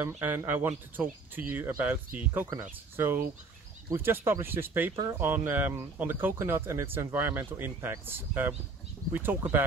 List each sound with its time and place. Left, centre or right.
0.2 s speech: right